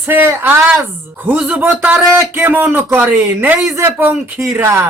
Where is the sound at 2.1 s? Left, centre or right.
Right.